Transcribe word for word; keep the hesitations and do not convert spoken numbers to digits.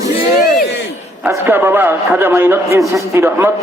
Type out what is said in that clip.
আজকে বাবা খাজা মাইনুদ্দিন চিশতি রহমত।